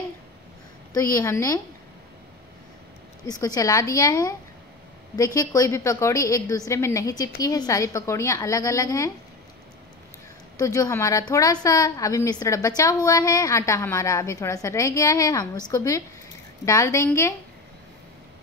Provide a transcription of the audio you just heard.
तो ये हमने इसको चला दिया है। देखिए कोई भी पकौड़ी एक दूसरे में नहीं चिपकी है, सारी पकौड़ियाँ अलग अलग हैं। तो जो हमारा थोड़ा सा अभी मिश्रण बचा हुआ है, आटा हमारा अभी थोड़ा सा रह गया है, हम उसको भी डाल देंगे।